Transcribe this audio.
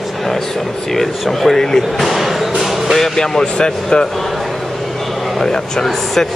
Adesso non si vede, sono quelli lì. Poi abbiamo il set, c'è il set.